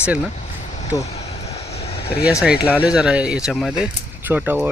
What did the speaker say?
असेल ना तो. तर या साईडला आलो जरा, याच्यामध्ये छोटा.